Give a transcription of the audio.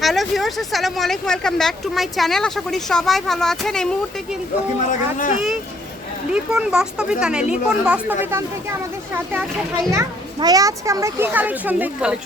Hello viewers, আসসালামু আলাইকুম, welcome back to my channel. আশা করি সবাই ভালো আছেন। এই মুহূর্তে কিন্তু আছি লিকন বস্ত্রবিতানে। লিকন বস্ত্রবিতান থেকে আমাদের সাথে আছে ভাইয়া। ভাইয়া, আজকে আমরা কি কালেকশন দেখব?